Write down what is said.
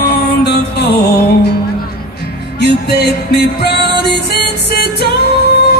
On the floor. You baked me brownies and said don't.